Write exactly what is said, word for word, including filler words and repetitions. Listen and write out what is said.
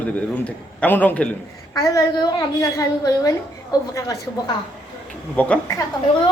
দেবে রুম থেকে, এমন রং খেলবেন। আমি মনে করবো আমি না খাবি করি মানে ও বোকা করছে, বোকা। বকা। আমি।